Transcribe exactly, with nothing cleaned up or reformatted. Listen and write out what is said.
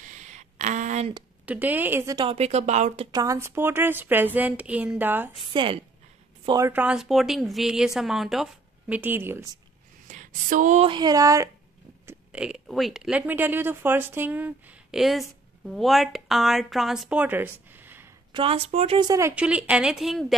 And today is the topic about the transporters present in the cell for transporting various amount of materials. So here are, wait, let me tell you the first thing is, what are transporters? Transporters are actually anything that